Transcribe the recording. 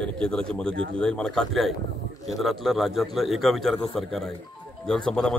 आणि केंद्राची मदत घेतली जाईल. मला खात्री आहे, केंद्रातलं राज्यातलं एका विचाराचं सरकार आहे. जलसंपदा.